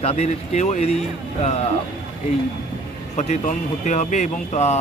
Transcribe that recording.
তাদেরকেও এই সচেতন হতে হবে এবং।